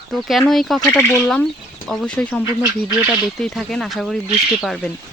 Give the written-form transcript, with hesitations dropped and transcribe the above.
তো কেন এই কথাটা বললাম, অবশ্যই সম্পূর্ণ ভিডিওটা দেখতেই থাকেন, আশা করি বুঝতে পারবেন।